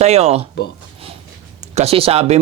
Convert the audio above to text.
Sa'yo. Po. Kasi sabi